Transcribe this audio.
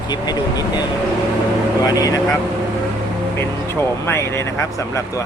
คลิปให้ดูนิดนึง ตัวนี้นะครับ เป็นโฉมใหม่เลยนะครับสำหรับตัว